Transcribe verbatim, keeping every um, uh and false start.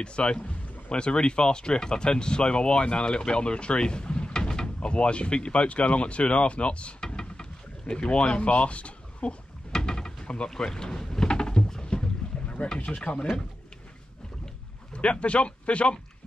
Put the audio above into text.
So when it's a really fast drift, I tend to slow my wind down a little bit on the retrieve. Otherwise, you think your boat's going along at two and a half knots, and if you're winding fast, whew, comes up quick. And I reckon it's just coming in. Yep, fish on, fish on.